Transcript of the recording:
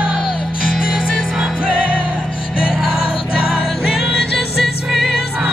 This is my prayer, that I'll die living just as free as my.